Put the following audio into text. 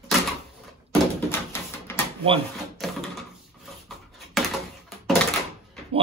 One.